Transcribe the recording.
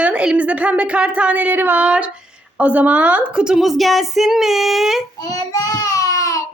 Elimizde pembe kar taneleri var. O zaman kutumuz gelsin mi? Evet.